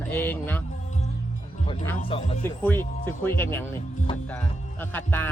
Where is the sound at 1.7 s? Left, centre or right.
Centre.